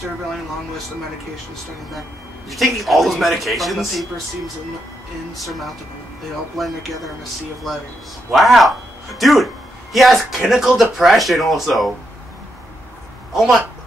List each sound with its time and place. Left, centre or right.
2.5 s speech: centre
5.3 s speech: centre
8.3 s speech: centre
13.3 s speech: centre